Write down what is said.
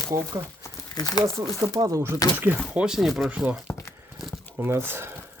Ковка. 18 листопада, вже трошки осені пройшло. У нас.